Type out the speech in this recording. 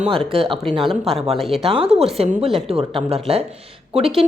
இருக்குது அப்படின்னாலும் பரவாயில்ல, ஏதாவது ஒரு செம்பு இல்லாட்டி ஒரு டம்ளரில் குடிக்கின்ற.